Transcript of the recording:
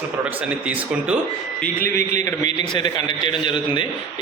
Products అన్ని తీసుకుంటూ weekly weekly ఇక్కడ మీటింగ్స్ అయితే కండక్ట్ చేయడం జరుగుతుంది.